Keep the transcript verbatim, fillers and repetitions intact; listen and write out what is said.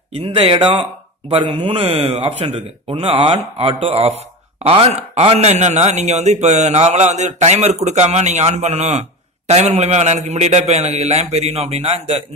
இந்த இடம் பாருங்க, மூணு ஆப்ஷன் இருக்கு. ஒன்று on, auto, off. On ஆன்னா என்னன்னா, நீங்க வந்து இப்போ நார்மலா வந்து டைமர் கொடுக்காம நீங்க ஆன் பண்ணணும், டைமர் மூலியமா வேணா எனக்கு இமிடியேட்டா இப்போ எனக்கு லேம்ப் எரியணும் அப்படின்னா இந்த.